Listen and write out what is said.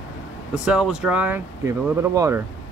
The cell was dry, gave it a little bit of water.